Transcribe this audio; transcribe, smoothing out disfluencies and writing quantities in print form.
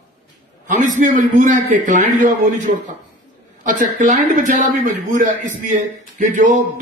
हम इसलिए मजबूर हैं कि क्लाइंट जो है वो नहीं छोड़ता। अच्छा, क्लाइंट बेचारा भी मजबूर है इसलिए कि जो।